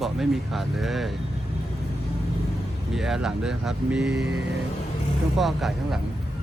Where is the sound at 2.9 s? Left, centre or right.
Centre.